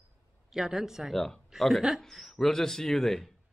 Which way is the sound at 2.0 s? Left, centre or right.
Centre.